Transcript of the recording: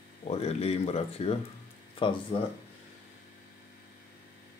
Oraya lehim bırakıyor. Fazla.